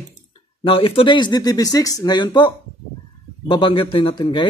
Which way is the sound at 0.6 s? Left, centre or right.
Left.